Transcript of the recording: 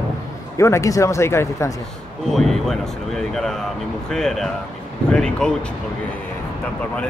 Y bueno, ¿a quién se la vamos a dedicar esta instancia? Uy, bueno, se lo voy a dedicar a mi mujer y coach, porque está permanentemente.